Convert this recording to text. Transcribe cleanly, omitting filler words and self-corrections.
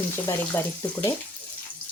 बारीक बारीक तुकडे.